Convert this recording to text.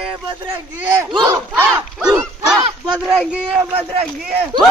Bajrangi Bajrangi Bajrangi.